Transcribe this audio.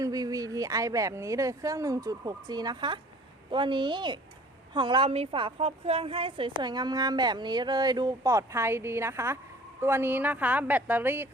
VVTi แบบนี้เลยเครื่อง 1.6G นะคะ ตัวนี้ ของเรามีฝาครอบเครื่องให้สวยๆ งามๆ แบบนี้เลยดูปลอดภัยดีนะคะ ตัวนี้นะคะแบตเตอรี่